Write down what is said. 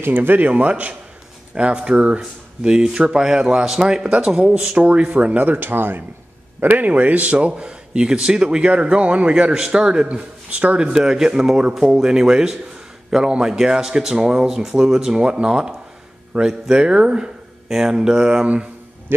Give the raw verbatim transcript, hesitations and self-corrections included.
A video much after the trip I had last night, but that's a whole story for another time. But anyways, so you can see that we got her going. We got her started, started uh, getting the motor pulled anyways. Got all my gaskets and oils and fluids and whatnot right there. And um,